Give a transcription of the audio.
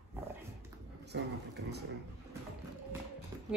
A ver. Esa no porque no se ve.